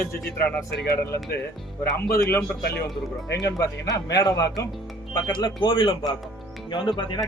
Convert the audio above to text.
Suchitra nursery கார்டன்ல இருந்து ஒரு 50 கிலோமீட்டர் தள்ளி வந்திருக்கிறோம். எங்கன்னு பாத்தீங்கன்னா மேடவாக்கம் பக்கத்துல கோவிலம்பாக்கம். இங்க வந்து பாத்தீங்கன்னா